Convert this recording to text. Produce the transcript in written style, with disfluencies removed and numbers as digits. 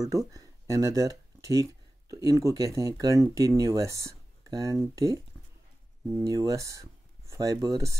To another, ठीक। तो इनको कहते हैं कंटिन्यूअस फाइबर्स।